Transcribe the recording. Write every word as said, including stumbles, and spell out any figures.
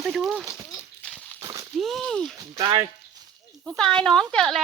ไปดู นี่ ตาย ลุงตายน้องเจอแล้ว